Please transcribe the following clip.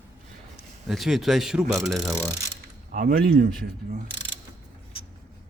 Lecimy, tutaj śruba wleżała. A melinium się wbiło.